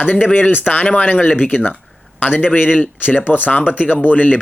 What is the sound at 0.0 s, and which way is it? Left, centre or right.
A man's voice, left.